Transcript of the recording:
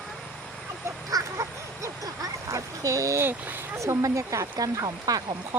โอเค ชมบรรยากาศกันหอมปากหอมคอ